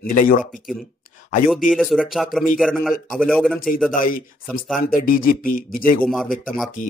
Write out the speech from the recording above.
നിലയുറപ്പിക്കും. അയോധ്യയിലെ സുരക്ഷാ ക്രമീകരണങ്ങൾ അവലോകനം ചെയ്തതായി സംസ്ഥാനത്തെ DGP Vijayakumar വ്യക്തമാക്കി.